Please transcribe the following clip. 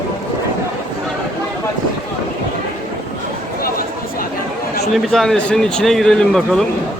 Şimdi bir tanesinin içine girelim bakalım.